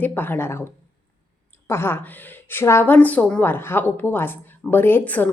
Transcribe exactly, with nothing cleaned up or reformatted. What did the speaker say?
पाहणार आहोत. पहा, श्रावण सोमवार हा उपवास बरेच जण.